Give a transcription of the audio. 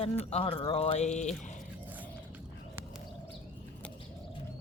นอร่อย